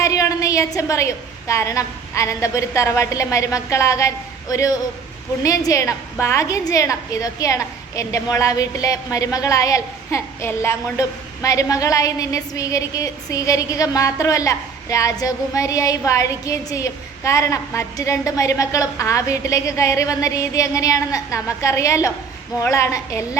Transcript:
കാര്യമാണെന്ന് ഈ അച്ഛൻ പറയും. കാരണം അനന്തപുരി തറവാട്ടിലെ മരുമക്കളാകാൻ ഒരു പുണ്യം ചെയ്യണം, ഭാഗ്യം ചെയ്യണം. ഇതൊക്കെയാണ്. എന്റെ മോൾ ആ വീട്ടിലെ മരുമകളായാൽ എല്ലാം കൊണ്ടും മരുമകളായി നിന്നെ സ്വീകരിക്കുക മാത്രമല്ല, രാജകുമാരിയായി വാഴിക്കുകയും ചെയ്യും. കാരണം മറ്റു രണ്ട് മരുമക്കളും ആ വീട്ടിലേക്ക് കയറി വന്ന രീതി എങ്ങനെയാണെന്ന് നമുക്കറിയാലോ. മോളാണ് എല്ലാ.